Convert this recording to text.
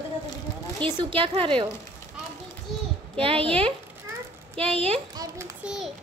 कीसू क्या खा रहे हो? क्या है ये? क्या है ये?